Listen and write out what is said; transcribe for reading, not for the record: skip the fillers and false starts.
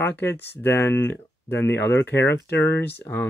Sockets than the other characters.